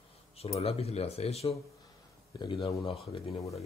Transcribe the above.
Solo el lápiz le hace eso. Voy a quitar alguna hoja que tiene por aquí.